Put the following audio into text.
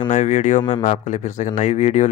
नई वीडियो में। मैं आपके लिए फिर से एक नई वीडियो।